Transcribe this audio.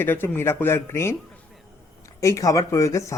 সেটা হচ্ছে মিরাকুলার গ্রিন। এই খাবার প্রয়োগের।